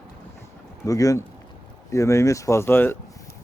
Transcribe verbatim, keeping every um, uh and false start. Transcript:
Bugün yemeğimiz fazla.